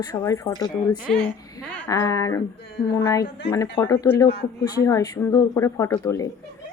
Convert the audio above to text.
সবাই ফটো তুলছে। আর মোনাই মানে ফটো তুললেও খুব খুশি হয়, সুন্দর করে ফটো তোলে।